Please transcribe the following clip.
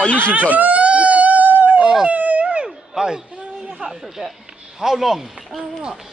My YouTube channel. Oh. Hi. Can I wear your hat for a bit? How long? Oh, what?